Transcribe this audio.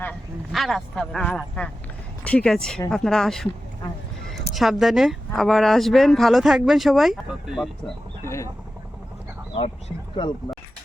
আর আসতে হবে না। হ্যাঁ। ঠিক আছে, আপনারা আসুন, সাবধানে আবার আসবেন, ভালো থাকবেন সবাই। বাচ্চা আর শীতকাল।